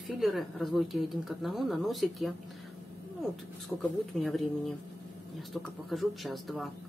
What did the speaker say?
Филлеры разводите один к одному, наносите. Ну, вот сколько будет у меня времени. Я столько похожу, час-два.